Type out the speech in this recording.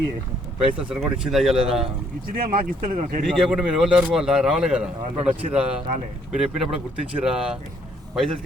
పైసలు సరే కూడా ఇచ్చింది అయ్యా లేదా? ఇచ్చితే మాకు ఇస్తలేదు. మీకేకుండా మీరు ఎవరి దగ్గర పోవాలి? రావాలి కదా. ఎప్పుడు వచ్చిరా? రాలే. మీరు చెప్పినప్పుడు గుర్తించిరా? పైసలు.